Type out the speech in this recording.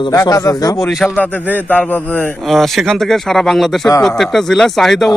ঢাকা যাচ্ছে, বরিশাল যাচ্ছে, তারপরে সেখান থেকে সারা বাংলাদেশের প্রত্যেকটা জেলায় চাহিদা।